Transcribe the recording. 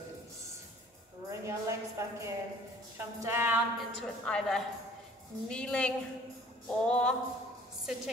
Bring your legs back in. Come down into an either kneeling or sitting.